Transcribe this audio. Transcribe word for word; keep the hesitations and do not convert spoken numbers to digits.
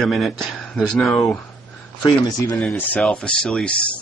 In it. There's no freedom is even in itself a silly